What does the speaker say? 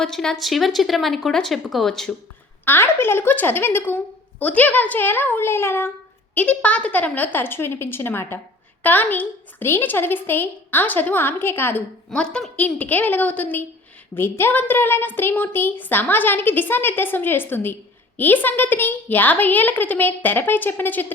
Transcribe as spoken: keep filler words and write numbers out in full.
వచ్చిన చివరి చిత్రం అని కూడా చెప్పుకోవచ్చు. ఆడపిల్లలకు చదువెందుకు, ఉద్యోగాలు చేయాలా ఊళ్ళేలా? ఇది పాత తరంలో తరచూ వినిపించిన మాట. కానీ స్త్రీని చదివిస్తే ఆ చదువు ఆమెకే కాదు, మొత్తం ఇంటికే వెలుగవుతుంది. విద్యావంతురాలైన స్త్రీమూర్తి సమాజానికి దిశానిర్దేశం చేస్తుంది. ఈ సంగతిని యాభై ఏళ్ల క్రితమే తెరపై చెప్పిన చిత్రం.